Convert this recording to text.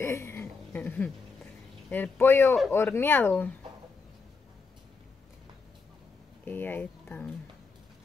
El pollo horneado. Y ahí están.